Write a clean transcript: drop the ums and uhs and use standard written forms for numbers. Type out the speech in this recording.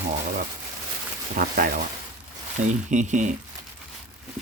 ห่อก็แบบ ประทับใจแล้วอะ นี่